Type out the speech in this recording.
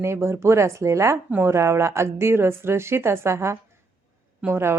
भरपूर असलेला मोरावळा, अगदी रसरशीत असा हा मोरावळा.